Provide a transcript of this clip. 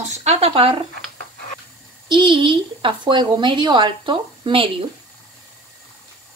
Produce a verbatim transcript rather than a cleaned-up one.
A tapar y a fuego medio alto, medio.